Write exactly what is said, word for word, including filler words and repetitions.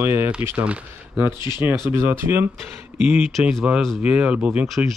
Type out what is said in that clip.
Moje jakieś tam nadciśnienia sobie załatwiłem i część z Was wie, albo większość,